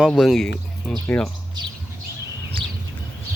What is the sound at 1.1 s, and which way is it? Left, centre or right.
Speech, left.